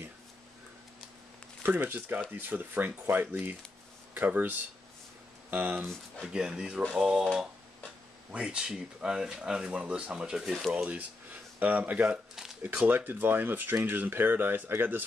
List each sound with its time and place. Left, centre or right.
1.6 s speech: right
6.2 s speech: centre
10.7 s speech: centre